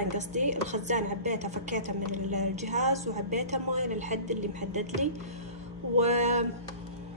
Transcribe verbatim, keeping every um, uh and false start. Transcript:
قصدي الخزان عبيته، فكيته من الجهاز وعبيته مويه للحد اللي محدد لي و.